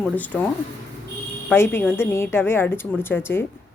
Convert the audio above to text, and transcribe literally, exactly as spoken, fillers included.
முடிச்சிட்டோம். பைப்பிங் வந்து நீட்டாகவே அடித்து முடிச்சாச்சு.